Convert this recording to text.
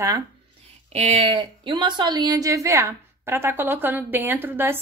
Tá? E uma solinha de EVA, pra tá colocando dentro